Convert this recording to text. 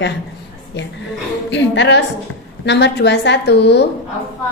Ya. Terus nomor 21.